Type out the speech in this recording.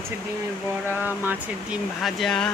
মাছের ডিমের বড়া, মাছের ডিম ভাজা।